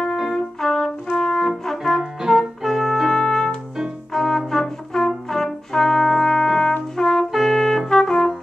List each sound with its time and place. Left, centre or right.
0.3 s trumpet: centre
1.1 s brass instrument: centre
1.7 s music: centre
4.1 s brass instrument: centre
7.3 s music: centre
7.9 s trumpet: centre